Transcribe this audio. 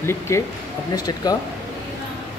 लिख के अपने स्टेट का।